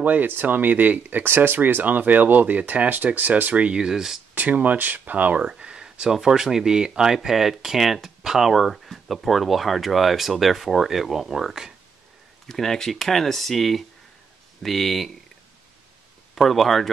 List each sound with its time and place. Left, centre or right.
0.0 s speech: right
1.2 s speech: right
3.7 s speech: centre
4.4 s speech: right
5.4 s speech: right
12.4 s speech: centre
16.3 s speech: centre